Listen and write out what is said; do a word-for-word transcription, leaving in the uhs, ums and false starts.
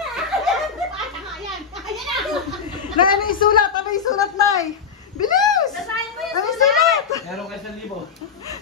Nay, ano isulat? Ano isulat, Nay? Bilis! Basahin mo yung Ano isulat? Meron kayo isang libo.